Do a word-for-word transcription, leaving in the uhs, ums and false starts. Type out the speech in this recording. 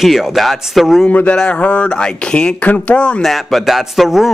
That's the rumor that I heard. I can't confirm that, but that's the rumor.